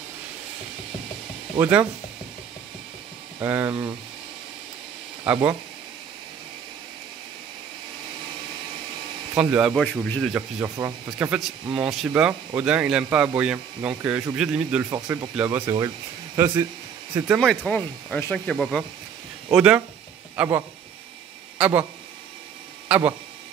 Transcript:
Odin. Aboie. Prendre le aboie, je suis obligé de le dire plusieurs fois. Parce qu'en fait, mon Shiba, Odin, il aime pas aboyer. Donc je suis obligé de limite de le forcer pour qu'il aboie, c'est horrible. Enfin, c'est tellement étrange, un chien qui aboie pas. Odin, aboie. Aboie. Aboie.